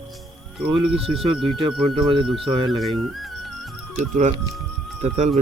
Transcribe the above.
তো ওই কি সুইচের দুইটা পয়েন্টের মাঝে দুশো ওয়্যার লাগাইমু। তো তোরা তাতাল।